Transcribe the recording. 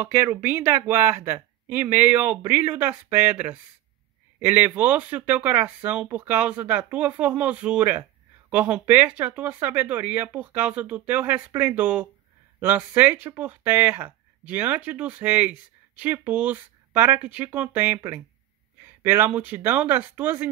Ó querubim da guarda, em meio ao brilho das pedras. Elevou-se o teu coração por causa da tua formosura, corrompeste a tua sabedoria por causa do teu resplendor. Lancei-te por terra, diante dos reis, te pus para que te contemplem. Pela multidão das tuas